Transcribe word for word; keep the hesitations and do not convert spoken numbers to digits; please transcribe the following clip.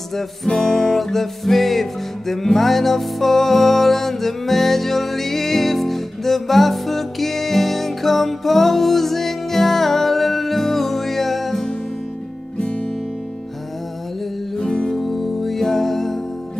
The fourth, the fifth, the minor fall and the major lift, the baffled king composing hallelujah, hallelujah.